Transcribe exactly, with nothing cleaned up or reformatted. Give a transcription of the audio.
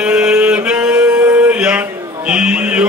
Kene ya.